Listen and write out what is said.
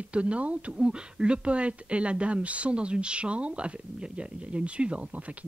Étonnante où le poète et la dame sont dans une chambre, il y a une suivante, enfin qui